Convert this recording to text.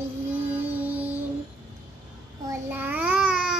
Hola.